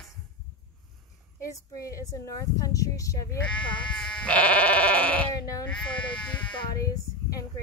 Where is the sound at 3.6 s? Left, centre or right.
Left.